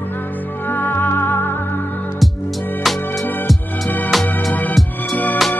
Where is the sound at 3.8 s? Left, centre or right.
Left.